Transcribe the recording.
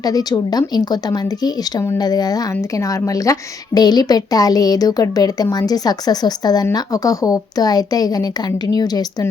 ఉంటుంది చూడడం, ఇంకొంతమందికి ఇష్టం ఉండదు కదా. అందుకే నార్మల్గా డైలీ పెట్టాలి, ఏదో ఒకటి పెడితే మంచి సక్సెస్ వస్తుందన్న ఒక హోప్తో అయితే ఇక నేను కంటిన్యూ చేస్తున్నాను.